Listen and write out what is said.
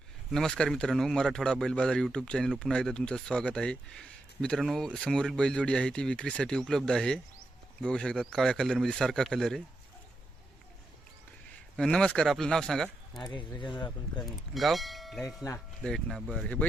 नमस्कार मित्रांनो, मराठवाडा बैल बाजार यूट्यूब चॅनल पुन्हा एकदा तुमचं स्वागत आहे. मित्रांनो, समोरील बैलजोडी आहे ती विक्रीसाठी उपलब्ध आहे. बघू शकतात, काळ्या कलरमध्ये सारखा कलर आहे. नमस्कार, आपलं नाव सांगा. नागेश विजेंद्र कुलकर्णी. गाव? दैठणा. दैठणा. बरं, हे बैल.